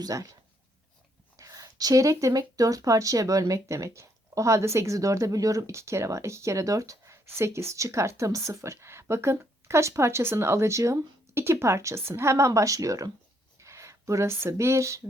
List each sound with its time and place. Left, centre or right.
0.0 s speech: right
1.4 s speech: right